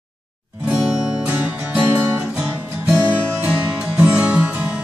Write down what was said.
(no speech)